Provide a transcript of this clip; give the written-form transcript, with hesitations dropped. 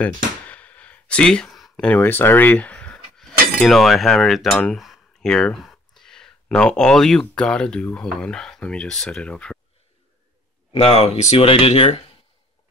See? Anyways, I already, I hammered it down here. Now all you gotta do, hold on, let me just set it up. Now, you see what I did here?